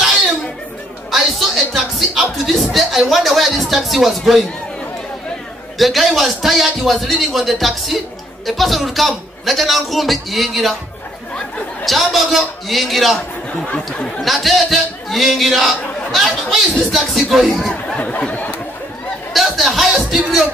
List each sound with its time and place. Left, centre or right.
1.1 s speech: centre
5.8 s speech: centre
11.8 s speech: centre
13.7 s speech: left
14.2 s speech: centre
17.9 s a sound: left
19.5 s speech: centre